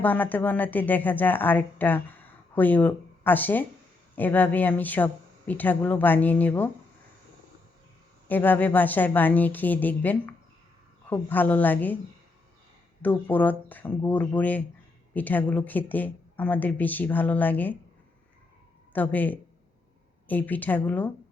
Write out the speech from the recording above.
বানাতে বানাতে দেখা যায় আরেকটা হয়ে আসে। এভাবে আমি সব পিঠাগুলো বানিয়ে নেব। এভাবে বাসায় বানিয়ে খেয়ে দেখবেন খুব ভালো লাগে। দুপরত গুড় ভরে পিঠাগুলো খেতে আমাদের বেশি ভালো লাগে। তবে এই পিঠাগুলো।